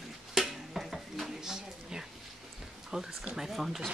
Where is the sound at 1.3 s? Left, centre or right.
Centre.